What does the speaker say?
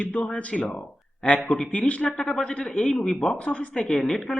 হয়েছিল। 1 কোটি 30 লাখ টাকা বাজেটের এই movie box office থেকে নেট।